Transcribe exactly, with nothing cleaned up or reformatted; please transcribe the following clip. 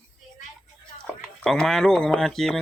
ออกมาลูกออกมาจี